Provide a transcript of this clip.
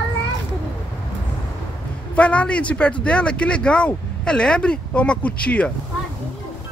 Vai lá, Lindsay, perto dela, que legal. É lebre ou uma cutia?